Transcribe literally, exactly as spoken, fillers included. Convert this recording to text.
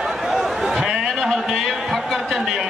فین ہردیو ٹھکر جھنڈے۔